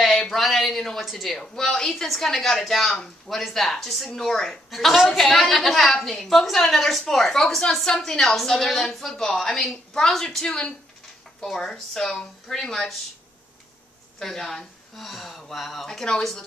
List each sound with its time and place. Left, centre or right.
0.0 s a sound: centre
1.0 s a woman's voice: centre
4.6 s a woman's voice: centre
8.0 s a woman's voice: centre
14.2 s a woman's voice: centre